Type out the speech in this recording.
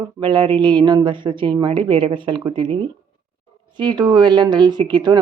ಬಳ್ಳಾರೀಲಿ ಇನ್ನೊಂದು bus change ಮಾಡಿ ಬೇರೆ ಬಸ್ಸಲ್ಲಿ ಕೂತಿದ್ದೀವಿ. ಸೀಟು ಎಲ್ಲಂದ್ರಲ್ಲಿ ಸಿಕ್ಕಿತ್ತು.